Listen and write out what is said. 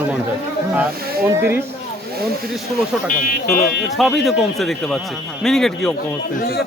50। আর 29? 29 1600 টাকা। 16, সবই তো কমছে দেখতে পাচ্ছি। মিনিকেট কি অবস্থা?